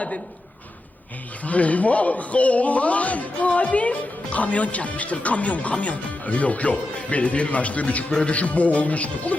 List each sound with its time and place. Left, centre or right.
1.5 s a man's voice: left